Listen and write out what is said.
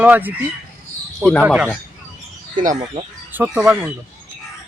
GP. কি নাম আপনার? কি নাম আপনার? সত্যবান মণ্ডল।